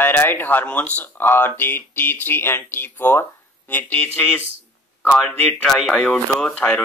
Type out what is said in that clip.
Thyroid hormones are the T3 and T4. The T3 is called the triiodothyronine.